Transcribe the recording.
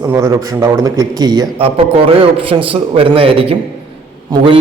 എന്ന് പറയുന്ന ഓപ്ഷൻ ഉണ്ട്. അവിടെ നിന്ന് ക്ലിക്ക് ചെയ്യുക. അപ്പോൾ കുറേ ഓപ്ഷൻസ് വരുന്നതായിരിക്കും. മുകളിൽ.